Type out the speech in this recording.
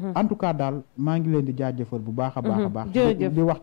En tout cas daal, maa ngi leen di jaajëfal bu baax a baax a baax. Jërëjëf. Di wax.